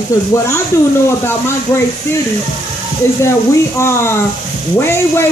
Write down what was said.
Because what I do know about my great city is that we are way, way,